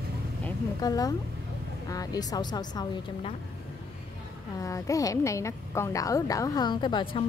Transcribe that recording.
Hẻm không có lớn, đi sâu sâu sâu vô trong đó. Cái hẻm này nó còn đỡ đỡ hơn cái bờ sông.